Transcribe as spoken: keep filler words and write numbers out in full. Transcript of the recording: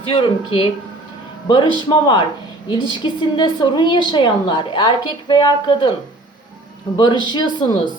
İstiyorum ki barışma var. İlişkisinde sorun yaşayanlar, erkek veya kadın, barışıyorsunuz.